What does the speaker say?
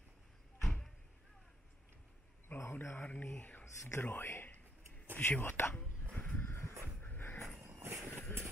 Blahodárný zdroj života.